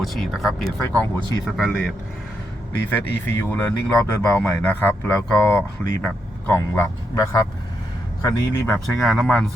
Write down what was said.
ฉีดนะครับ เปลี่ยนไส้กรองหัวฉีดสแตนเลส reset ECU learning รอบเดินเบาใหม่นะครับ แล้วก็remap กล่องหลักนะครับ คันนี้remap ใช้งานน้ำมัน